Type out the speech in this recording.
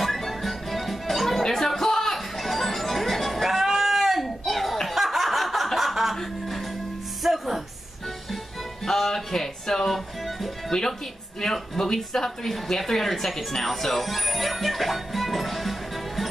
There's no clock! Run! So close. Okay, so we don't, but we still have 300 seconds now, so.